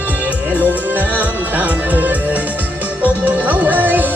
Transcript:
ลงน้ำตามเคย อกเฮาเอ้ย